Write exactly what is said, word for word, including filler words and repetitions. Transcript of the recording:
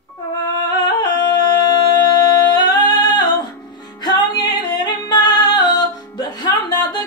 Oh, I'm giving it my all, but I'm not the